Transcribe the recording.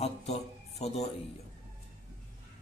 محطة فضائية.